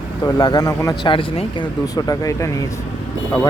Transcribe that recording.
তো লাগানোর কোনো চার্জ নেই, কিন্তু 200 টাকা এটা নিয়েছে। আবার।